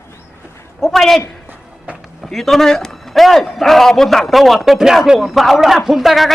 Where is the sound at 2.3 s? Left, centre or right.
Centre.